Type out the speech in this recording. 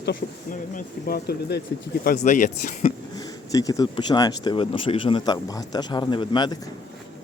То, що на ведмедики багато людей, це тільки так здається. Тільки тут починаєш, ти видно, що їх вже не так багато. Теж гарний ведмедик.